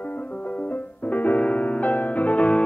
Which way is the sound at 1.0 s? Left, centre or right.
Left.